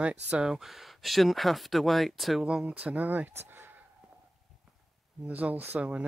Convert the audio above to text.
So shouldn't have to wait too long tonight. And there's also an